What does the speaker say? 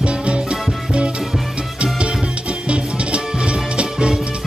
(no speech)